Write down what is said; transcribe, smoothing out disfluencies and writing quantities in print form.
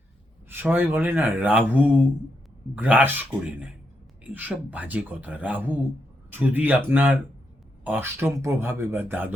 সবাই বলে না রাহু গ্রাস করে নেয়, এইসব বাজে কথা। রাহু যদি আপনার অষ্টম প্রভাবে বা দ্বাদশ।